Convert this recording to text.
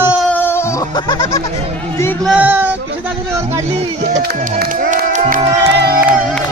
जिंकलं. किशोर दादाने वर काढली.